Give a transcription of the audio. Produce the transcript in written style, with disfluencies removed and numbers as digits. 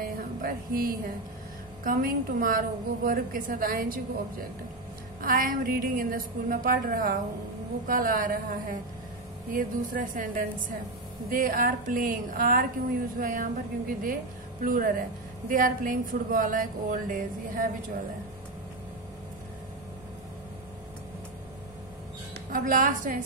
यहाँ पर ही है। कमिंग टुमारो वो वर्ब के साथ ING को object. I am reading in the school, मैं पढ़ रहा हूँ, वो कल आ रहा है, ये दूसरा सेंटेंस है। They are playing, are क्यों यूज हुआ यहाँ पर, क्योंकि दे प्लूरल है। They are playing football like old days, ये हैबिचुअल है। अब लास्ट है।